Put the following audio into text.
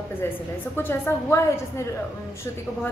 Possessive है। सो कुछ ऐसा हुआ है जिसने श्रुति को बहुत।